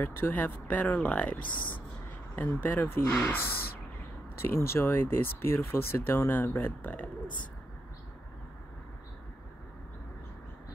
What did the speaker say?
To have better lives and better views, to enjoy these beautiful Sedona redbuds.